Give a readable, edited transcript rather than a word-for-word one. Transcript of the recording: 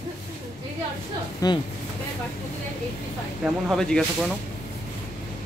কেমন হবে জিজ্ঞাসা করে নাও।